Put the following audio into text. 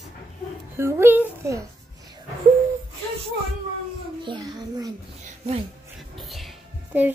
Who is this? Who? Just run, run, run. Yeah, I'm running. Run. There's.